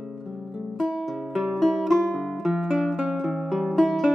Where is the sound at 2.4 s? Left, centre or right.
Centre.